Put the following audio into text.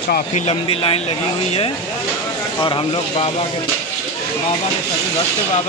काफ़ी लंबी लाइन लगी हुई है और हम लोग बाबा के सभी भक्त बाबा।